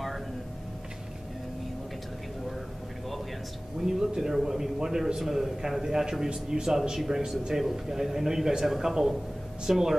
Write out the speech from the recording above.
And we look into the people we're going to go up against. When you looked at her, I mean, what are some of the kind of the attributes that you saw that she brings to the table? I know you guys have a couple similar